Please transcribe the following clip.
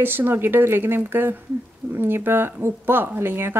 Taste നോക്കിയിട്ട് ഇതിലേക്ക് നമുക്ക് ഇനിയിപ്പോൾ ഉപ്പോ അല്ലെങ്കിൽ.